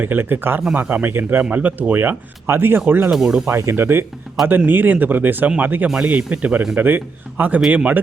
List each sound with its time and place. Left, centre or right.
0.0 s speech: right
3.1 s speech: centre
3.4 s speech: right; by 7.9 s centre